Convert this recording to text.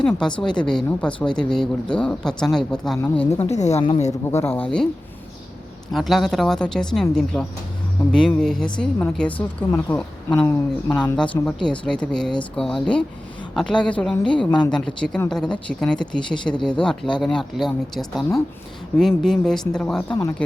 నేను పసుపు అయితే వేయను, పసుపు అయితే వేయకూడదు, పచ్చంగా అయిపోతుంది అన్నం. ఎందుకంటే ఇది అన్నం ఎరుపుగా రావాలి. అట్లాగే తర్వాత వచ్చేసి నేను దీంట్లో బియ్యం వేసేసి మనకి ఎసురుకు మనం మన అందాజును బట్టి ఎసురు అయితే వేసుకోవాలి. అట్లాగే చూడండి, మనం దాంట్లో చికెన్ ఉంటుంది కదా, చికెన్ అయితే తీసేసేది లేదు, అట్లాగనే అట్లే మిక్స్ చేస్తాను. బియ్యం వేసిన తర్వాత మనకి.